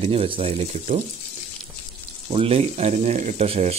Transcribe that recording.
അരിഞ്ഞ് വെച്ചത് അതിലേക്കിട്ടു. ഉള്ളി അരിഞ്ഞ് ഇട്ട ശേഷം.